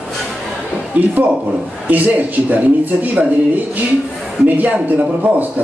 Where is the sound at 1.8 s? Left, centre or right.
Right.